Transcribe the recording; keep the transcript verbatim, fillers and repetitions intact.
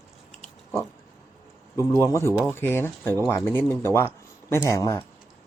ก็ รวมๆก็ถือว่าโอเคนะแต่ก็หวานไปนิดนึงแต่ว่าไม่แพงมาก